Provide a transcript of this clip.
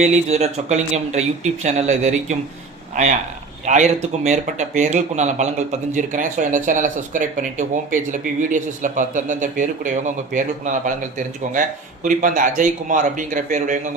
ஜோதிடர் சொக்கலிங்கம் என்ற யூடியூப் சேனலில் இது வரைக்கும் 1000க்கும் மேற்பட்ட பேர்களுக்குண்டான பலன்கள் பதிஞ்சிருக்கிறேன். ஸோ இந்த சேனலை சப்ஸ்கிரைப் பண்ணிவிட்டு ஹோம் பேஜில் போய் வீடியோஸில் பார்த்து அந்தந்த பேருக்குடையவங்க உங்கள் பேர்களுக்குண்டான பலன்கள் தெரிஞ்சுக்கோங்க. குறிப்பாக அந்த அஜய்குமார் அப்படிங்கிற பேருடையவங்க.